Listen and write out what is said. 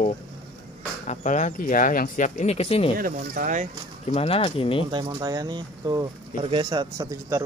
Apalagi ya yang siap ini ke sini. Ini ada montai. Gimana lagi nih? Montai-montaian nih. Tuh, harganya Rp1 juta.